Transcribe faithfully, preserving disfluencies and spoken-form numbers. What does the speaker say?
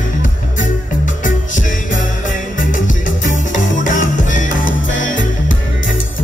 Shing-a-ling, she do the bang bang.